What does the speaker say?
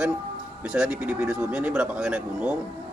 Bisa lihat di video-video sebelumnya ini berapa kali naik gunung.